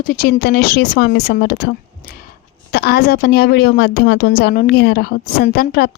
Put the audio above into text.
चिंतन श्री स्वामी समर्थ. तर आज आपण या व्हिडिओ माध्यमातून जाणून घेणार आहोत संतान प्राप्ती.